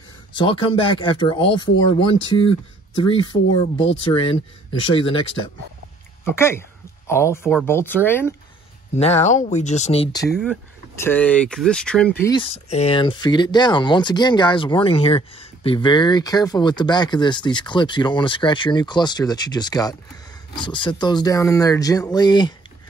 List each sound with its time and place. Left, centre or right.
0.4 s speech: centre
6.3 s speech: centre
8.9 s speech: centre
10.3 s speech: centre